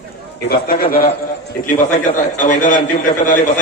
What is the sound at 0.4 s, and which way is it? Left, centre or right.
A man's voice, left.